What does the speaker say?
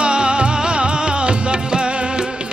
Zafar.